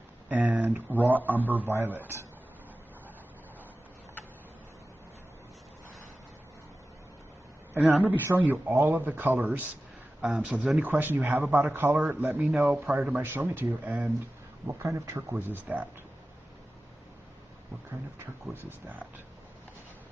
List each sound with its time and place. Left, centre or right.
0.3 s a sound: centre
0.7 s a man's voice: right
7.7 s a woman's voice: right
14.7 s speech: right
15.3 s a man's voice: centre
18.2 s a man's voice: right